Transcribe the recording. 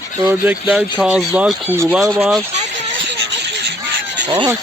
Ördekler, kazlar, kuğular var. Aa.